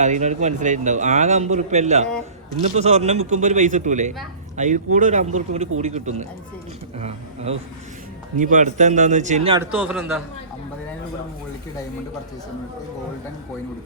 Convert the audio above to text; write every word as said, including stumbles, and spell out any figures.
അറിയുന്നവർക്ക് മനസ്സിലായിട്ടുണ്ടാവും. ആകെ അമ്പത് റുപ്യ അല്ല, ഇന്നിപ്പോ സ്വർണം വിൽക്കുമ്പോ ഒരു പൈസ കിട്ടൂലേ, അതിൽ കൂടെ ഒരു അമ്പത് റുപ്യ കൂടി കൂടി കിട്ടുന്നു. ആ, ഔ. ഇനിയിപ്പോ അടുത്ത എന്താന്ന് വെച്ച് കഴിഞ്ഞാൽ അടുത്ത ഓഫർ എന്താ? അമ്പതിനായിരം രൂപയുടെ മുകളിലേക്ക് ഡയമണ്ട് പർച്ചേസ് ചെയ്യുന്നവർക്ക് ഗോൾഡൻ കോയിൻ കൊടുക്കും.